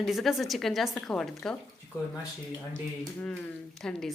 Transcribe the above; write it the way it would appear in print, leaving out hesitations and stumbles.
थंडीचं कसं चिकन जास्त खाऊ वाटत का हो? चिकन, मासे, अंडे. थंडी.